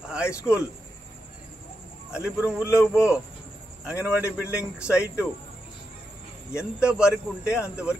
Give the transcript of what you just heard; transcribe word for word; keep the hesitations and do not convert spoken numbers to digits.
High school, Alipuram ఊర్లోకి పో, anganwadi building site, ఎంత వరకు ఉంటే అంతవరకు.